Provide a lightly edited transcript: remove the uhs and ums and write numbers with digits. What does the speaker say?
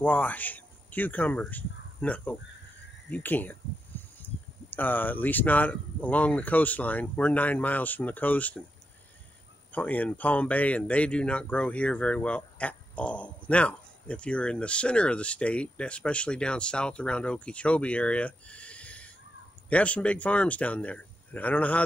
Squash, cucumbers. No, you can't. At least not along the coastline. We're 9 miles from the coast and in Palm Bay, and they do not grow here very well at all. Now, if you're in the center of the state, especially down south around Okeechobee area, they have some big farms down there. And I don't know how